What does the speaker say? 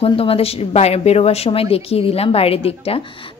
এখন তোমাদের বেরোবার সময় দেখিয়ে দিলাম বাইরের দিকটা।